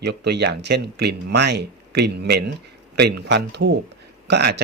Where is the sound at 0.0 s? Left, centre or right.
Right.